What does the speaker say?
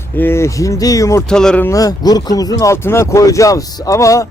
Hindi yumurtalarını gurkumuzun altına koyacağız. Ama